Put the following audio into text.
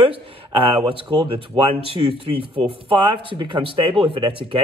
What's called, it's 1, 2, 3, 4, 5 to become stable if it's a gate.